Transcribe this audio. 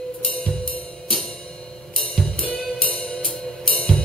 (no speech)